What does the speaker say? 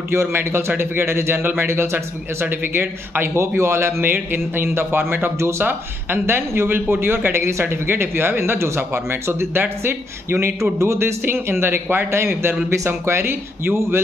Your medical certificate, that is general medical certificate. I hope you all have made in the format of JoSAA, and then you will put your category certificate if you have in the JoSAA format. So that's it. You need to do this thing in the required time. If there will be some query, you will